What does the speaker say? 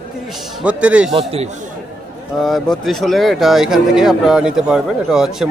32। 32। 32 হলে এটা এখান থেকে আপনারা নিতে পারবেন। এটা হচ্ছে।